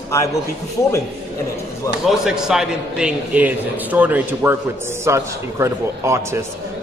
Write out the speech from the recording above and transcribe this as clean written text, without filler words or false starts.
I will be performing in it as well. The most exciting thing is extraordinary to work with such incredible artists.